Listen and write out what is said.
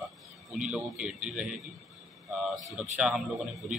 उन्हीं लोगों की एंट्री रहेगी। सुरक्षा हम लोगों ने पूरी।